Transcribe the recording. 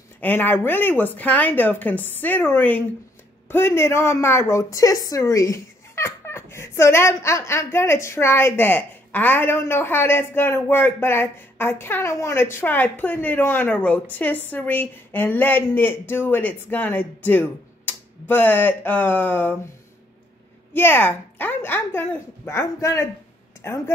And I really was kind of considering putting it on my rotisserie. So that I'm gonna try that. I don't know how that's gonna work, but I kind of want to try putting it on a rotisserie and letting it do what it's gonna do. But yeah, I'm gonna